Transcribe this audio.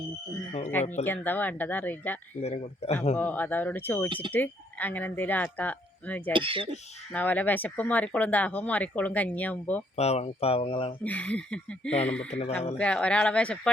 കഞ്ഞിക്ക് എന്താ വേണ്ടത് അറിയില്ല. എന്തേലും കൊടുക്കാം. അപ്പോൾ അതവരോട് ചോദിച്ചിട്ട് അങ്ങനെ എന്തെങ്കിലും ആക്കാം എന്ന് വിചാരിച്ചു. എന്നാ പോലെ വിശപ്പും മാറിക്കോളും, ദാഹവും മാറിക്കോളും കഞ്ഞിയാവുമ്പോ. പാവങ്ങളാണ് കാണുമ്പോ തന്നെ പാവം. നമുക്ക് ഒരാളെ വിശപ്പ്.